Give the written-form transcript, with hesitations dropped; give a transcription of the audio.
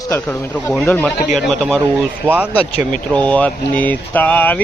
નમસ્કાર ખેડૂત મિત્રો, ગોંડલ માર્કેટ યાર્ડમાં તમારું સ્વાગત છે. મિત્રો, આજની તારીખ